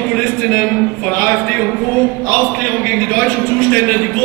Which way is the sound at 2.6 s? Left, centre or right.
Left.